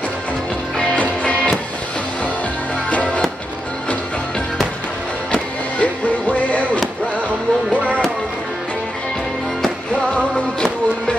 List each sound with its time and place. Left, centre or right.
1.2 s music: left
5.8 s music: left
7.7 s music: right